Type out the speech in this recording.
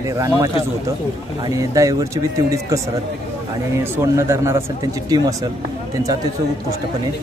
रानमातीच होतं आणि ड्रायव्हरची बी तेवढीच कसरत आणि सोडणं धरणार असेल, त्यांची टीम असेल, त्यांचा अतिशय उत्कृष्टपणे.